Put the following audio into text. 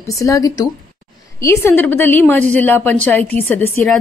ಕಲ್ಪಿಸಲಾಗಿತ್ತು. ಈ ಸಂದರ್ಭದಲ್ಲಿ ಮಾಜಿ ಜಿಲ್ಲಾ ಪಂಚಾಯಿತಿ ಸದಸ್ಯರಾದ.